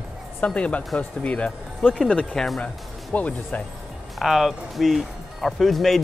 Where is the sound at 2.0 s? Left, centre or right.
Centre.